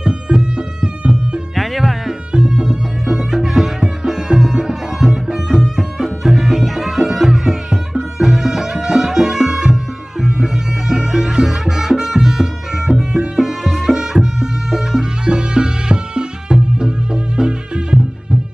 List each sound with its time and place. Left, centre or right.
0.0 s music: centre
1.5 s music: centre
2.3 s music: centre
15.2 s music: centre